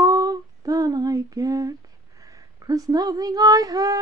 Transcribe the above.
Than I get, 'cause nothing I have.